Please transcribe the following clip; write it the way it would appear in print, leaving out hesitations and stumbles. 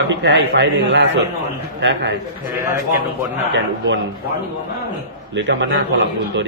พลิกแพ้อีกไฟต์หนึ่งล่าสุดแพ้ใคร แพ้แก่นอุบลครับ แก่นอุบล หรือกำมนาทพอหลักมูลตัว